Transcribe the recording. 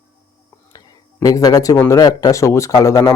Next দেখাচ্ছি বন্ধুরা একটা সবুজ কালো দানা।